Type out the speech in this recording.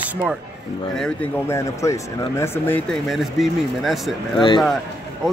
Smart, and everything gonna land in place. And I mean, that's the main thing, man. It's be me, man. That's it, man. I'm not.